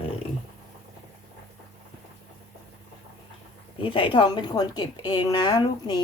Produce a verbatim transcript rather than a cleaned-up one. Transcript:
พี่สายทองเป็นคนเก็บเองนะลูกนี้